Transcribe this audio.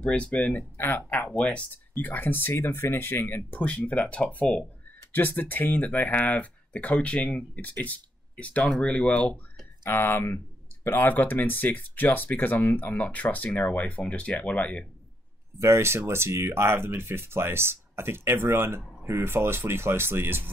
Brisbane, out west. I can see them finishing and pushing for that top four. Just the team that they have, the coaching, it's done really well. But I've got them in sixth just because I'm not trusting their away form just yet. What about you? Very similar to you. I have them in fifth place. I think everyone who follows footy closely is